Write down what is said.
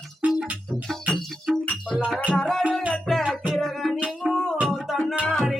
பொல்லாத நரர்கள் கட்ட கிரக நீங்கும் தன்னாலே.